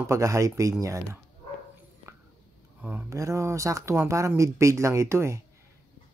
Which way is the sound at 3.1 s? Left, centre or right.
Right.